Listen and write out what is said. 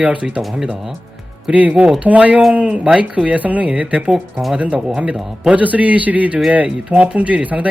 수 있다고 합니다. 그리고 통화용 마이크의 성능이 대폭 강화된다고 합니다. 버즈 3 시리즈의 이 통화 품질이 상당히